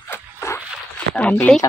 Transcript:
Làm tiếp.